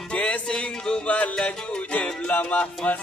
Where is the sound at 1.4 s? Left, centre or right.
Left.